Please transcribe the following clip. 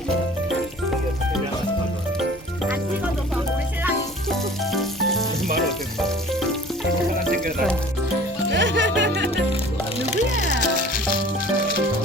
안 찍어줘서 우리 신랑이. 말 어땠어? 하나 챙겨라. 누구야?